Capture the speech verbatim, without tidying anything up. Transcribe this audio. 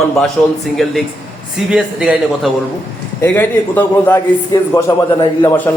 Version single disc C B S এই গাড়ি নিয়ে কথা বলবো। এই গাড়িটি কোথাও কোনো দাগ, স্ক্র্যাচ, ঘষা মাজা নাই, ইল্লা মাশাআল্লাহ।